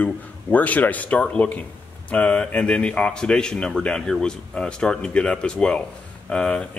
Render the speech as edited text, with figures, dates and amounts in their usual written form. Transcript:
Where should I start looking? And then the oxidation number down here was starting to get up as well.